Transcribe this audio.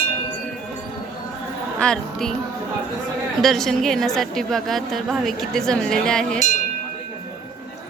आरती दर्शन घेण्यासाठी बघा तर भाविक किती जमलेले आहेत.